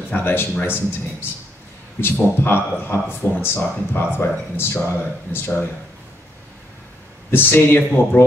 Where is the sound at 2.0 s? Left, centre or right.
Left.